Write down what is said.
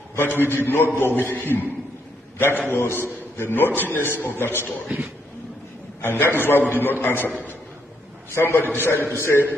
But we did not go with him. That was the naughtiness of that story. And that is why we did not answer it. Somebody decided to say,